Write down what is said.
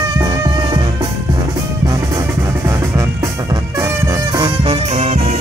(no speech)